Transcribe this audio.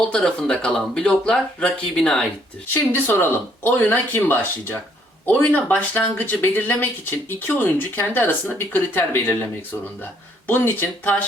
Tarafında kalan bloklar rakibine aittir. Şimdi soralım, oyuna kim başlayacak? Oyuna başlangıcı belirlemek için iki oyuncu kendi arasında bir kriter belirlemek zorunda. Bunun için taş,